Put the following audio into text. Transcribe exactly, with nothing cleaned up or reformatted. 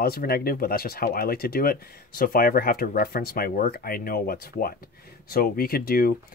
Positive or negative, but that's just how I like to do it. So if I ever have to reference my work, I know what's what. So we could do